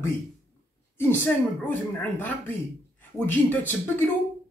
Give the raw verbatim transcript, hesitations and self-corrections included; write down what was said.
ربي، إنسان مبعوث من عند ربي، وتجي انت تسبق له.